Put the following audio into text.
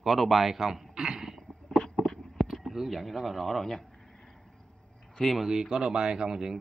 Có độ bay không? Hướng dẫn rất là rõ rồi nha. Khi mà ghi có độ bay không thì